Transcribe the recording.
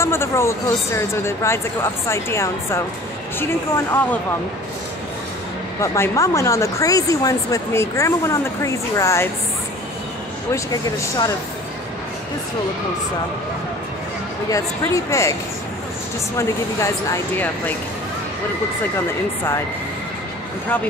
Some of the roller coasters or the rides that go upside down, so she didn't go on all of them. But my mom went on the crazy ones with me. Grandma went on the crazy rides. I wish I could get a shot of this roller coaster. But yeah, it's pretty big. Just wanted to give you guys an idea of like what it looks like on the inside. I'm probably